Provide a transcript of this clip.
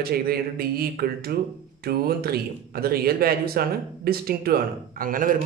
ചെയ്ത് കഴിഞ്ഞിട്ട് D equal to 2ഉം 3ഉം, അത് റിയൽ വാല്യൂസ് ആണ്, ഡിസ്റ്റിങ്ക്റ്റും ആണ്. അങ്ങനെ വരുമ്പോൾ.